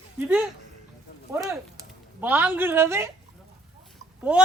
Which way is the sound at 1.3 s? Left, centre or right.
Centre.